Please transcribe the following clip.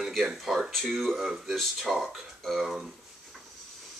Again, part two of this talk.